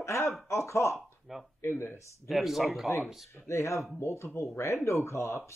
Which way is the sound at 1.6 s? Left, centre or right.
Left.